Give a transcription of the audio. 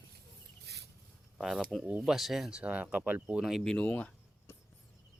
Para pong ubas, ayan, sa kapal po ng ibinunga.